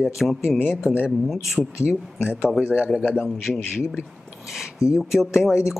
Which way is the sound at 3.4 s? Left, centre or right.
Centre.